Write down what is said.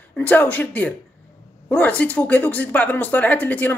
انت واش دير؟ روح زيد فوق هذوك، زيد بعض المصطلحات التي لم.